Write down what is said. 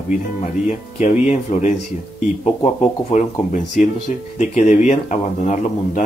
Virgen María que había en Florencia, y poco a poco fueron convenciéndose de que debían abandonar lo mundano.